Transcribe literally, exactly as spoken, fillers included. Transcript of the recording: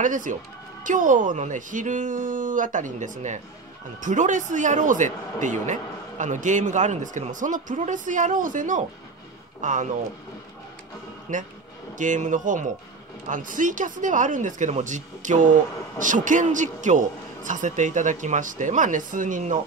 れですよ、今日のね、昼あたりにですね、あのプロレスやろうぜっていうね、あのゲームがあるんですけども、そのプロレスやろうぜの、あの、ね、ゲームの方も、あのツイキャスではあるんですけども、実況、初見実況させていただきまして、まあね、数人の。